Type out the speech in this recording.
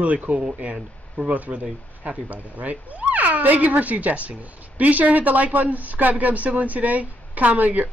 Really cool, and we're both really happy about that, right? Yeah. Thank you for suggesting it. Be sure to hit the like button, subscribe to become a sibling today, comment your